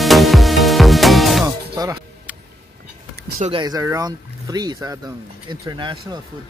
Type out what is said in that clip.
Oh, tara. So guys, around 3 sa atong international food.